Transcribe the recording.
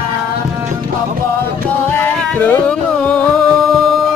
Apa kowe Krungu.